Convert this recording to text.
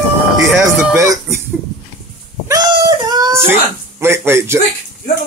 He has the best. No, no. See? John! Wait, wait. Quick! You have a